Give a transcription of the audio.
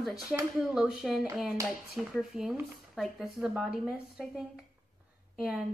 Like shampoo, lotion, and like two perfumes. Like this is a body mist, I think. And